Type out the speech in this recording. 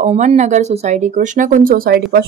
Oman Nagar society, Krishnakunj society.